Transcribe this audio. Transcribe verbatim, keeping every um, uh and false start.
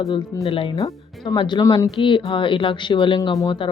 కదులుతుంది line. So మధ్యలో మనకి ఇలా శివలింగము. తర్వాత.